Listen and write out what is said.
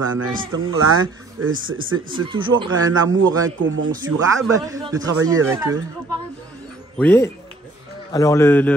Un instant, là, hein, c'est toujours un amour incommensurable de travailler avec eux. Oui, alors.